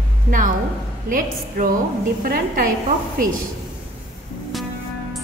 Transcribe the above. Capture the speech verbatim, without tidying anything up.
Now let's draw different type of fish.